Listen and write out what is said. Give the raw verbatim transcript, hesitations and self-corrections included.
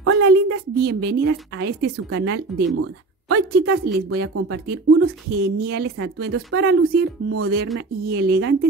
Hola lindas, bienvenidas a este su canal de moda. Hoy, chicas, les voy a compartir unos geniales atuendos para lucir moderna y elegante.